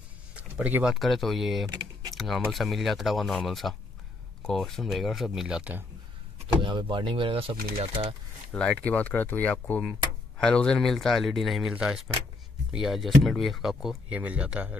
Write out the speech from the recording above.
पर की बात करें तो ये नॉर्मल सा मिल जाता है, नॉर्मल सा क्वेश्चन वगैरह सब मिल जाते हैं। तो यहाँ पे बार्निंग वगैरह सब मिल जाता है। लाइट की बात करें तो ये आपको हेलोजन मिलता है, एलईडी नहीं मिलता है इसमें। ये एडजस्टमेंट भी आपको ये मिल जाता है।